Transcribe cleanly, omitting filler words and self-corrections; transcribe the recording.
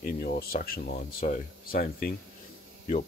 in your suction line. So same thing, your